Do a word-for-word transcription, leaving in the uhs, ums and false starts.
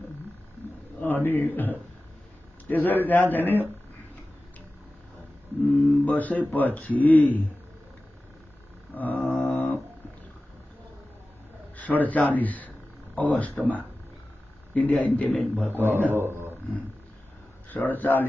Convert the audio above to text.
अनि त्यसरी त्यहाँ चाहिँ नि बसेपछि सडचालिस अगस्तमा इन्डिया इन्डिपेन्डेन्ट भएको होइन, सडचालिस।